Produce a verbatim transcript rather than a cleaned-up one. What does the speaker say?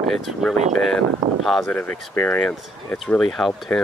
It's really been a positive experience. It's really helped him.